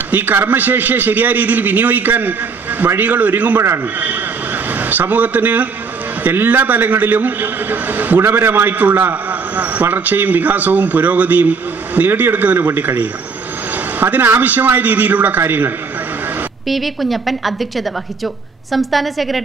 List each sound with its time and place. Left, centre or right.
0.1 s a man's voice: right
4.7 s a man's voice: right
16.6 s a woman's voice: centre